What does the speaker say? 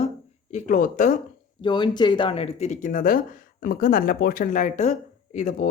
ഈ cloth join ചെയ്താണ് എടുത്തിരിക്കുന്നത്. നമുക്ക് നല്ല പോർഷനിലായിട്ട് ഇതുപോലെ.